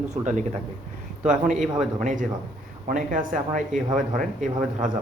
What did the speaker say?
চুলটা লেগে থাকবে। তো এখন এইভাবে ধরবেন, এই যেভাবে অনেকে আছে আপনারা এইভাবে ধরেন, এইভাবে ধরা যাবে।